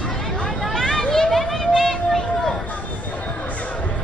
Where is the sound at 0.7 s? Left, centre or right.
Centre.